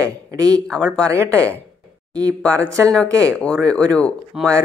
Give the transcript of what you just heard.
എടീ, അവൾ പറയട്ടെ. ഈ പറച്ചലിനൊക്കെ ഒരു.